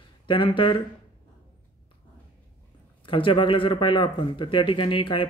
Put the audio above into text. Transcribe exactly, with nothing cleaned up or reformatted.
त्यानंतर खालच्या भागाला जर पाहिलं आपण तर त्या ठिकाणी एक आहे.